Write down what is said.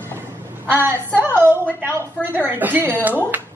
So without further ado,